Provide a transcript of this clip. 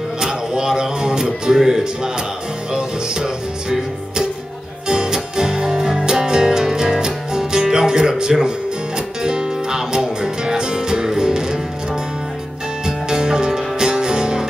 A lot of water on the bridge, a lot of other stuff too. Don't get up, gentlemen. I'm only passing through.